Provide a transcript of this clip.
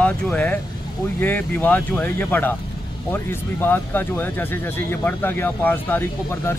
जो है वो ये विवाद जो है ये बढ़ा और इस विवाद का जो है जैसे जैसे ये बढ़ता गया, 5 तारीख को प्रदर्शन।